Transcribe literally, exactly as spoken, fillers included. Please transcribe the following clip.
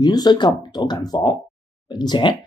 遠水救唔到近火，並且。